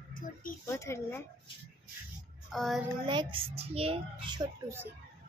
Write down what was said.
वो थोड़ी ना। और नेक्स्ट ये छोटू सी।